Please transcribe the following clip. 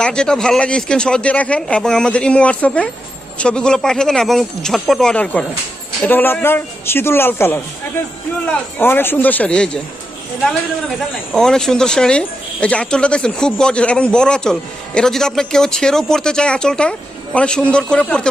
আর যেটা ভালো লাগে স্ক্রিনশট দিয়ে রাখেন এবং আমাদের ইমো হোয়াটসঅ্যাপে ছবিগুলো পাঠিয়ে দেন এবং ঝটপট অর্ডার করেন। এটা হলো আপনার সিঁদুর লাল কালার, অনেক সুন্দর শাড়ি। এই যে অনেক সুন্দর শাড়ি। এই যে আঁচলটা দেখছেন খুব গর্জিয়াস এবং বড় আঁচল। এটা যদি আপনার কেউ ছেড়েও পড়তে চায় আঁচলটা অনেক সুন্দর করে পড়তে।